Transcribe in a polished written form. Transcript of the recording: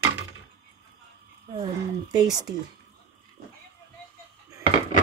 Tasty.